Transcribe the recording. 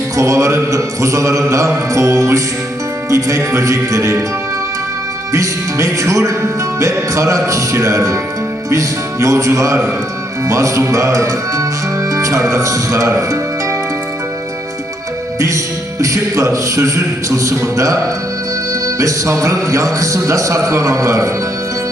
Kozalarından kovulmuş ipek böcekleri. Biz meçhul ve kara kişiler. Biz yolcular, mazlumlar, çardaksızlar. Biz ışıkla sözün tılsımında ve sabrın yankısında saklananlar.